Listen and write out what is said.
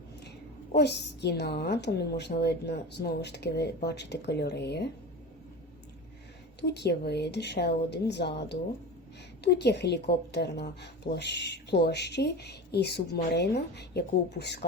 Ось стіна, там не можна видно, знову ж таки, ви бачите кольори. Тут є вид, ще один ззаду. Тут є гелікоптер на площі і субмарина, яку опускають.